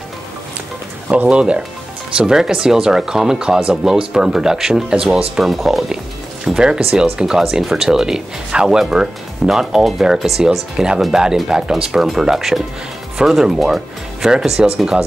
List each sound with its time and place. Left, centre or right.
1.0 s speech: right
1.3 s speech: centre
4.9 s speech: centre
5.4 s speech: centre
6.4 s speech: centre